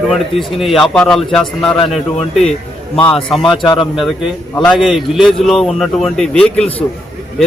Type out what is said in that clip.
తీసుకుని వ్యాపారాలు చేస్తున్నారు అనేటువంటి మా సమాచారం మీదకి, అలాగే విలేజ్లో ఉన్నటువంటి వెహికల్స్.